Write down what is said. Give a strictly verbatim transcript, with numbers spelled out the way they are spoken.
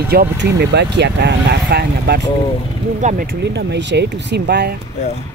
Job tu imebaki atanafanya, but Oh. Mungu ametulinda, maisha yetu si mbaya. Yeah.